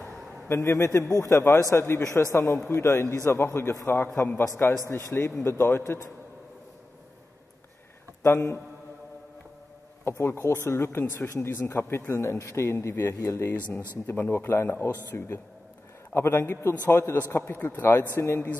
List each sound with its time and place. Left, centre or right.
0.5 s a man's voice: left
8.2 s a man's voice: left
10.0 s a man's voice: left
14.0 s speech: left